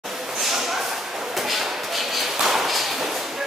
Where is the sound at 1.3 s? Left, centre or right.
Centre.